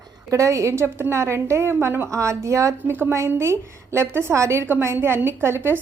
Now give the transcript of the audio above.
ఇక్కడ ఏం చెప్తున్నారంటే మనం ఆధ్యాత్మికమైంది లేకపోతే శారీరకమైంది అన్నీ కలిపేసి.